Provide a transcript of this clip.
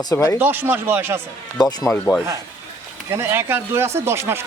আছে ভাই? 10 মাস বয়স আছে। 10 মাস বয়স। হ্যাঁ, এখানে 1 আর 2 আছে, 10 মাস।